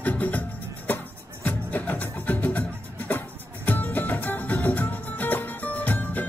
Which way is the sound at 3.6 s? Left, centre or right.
Left.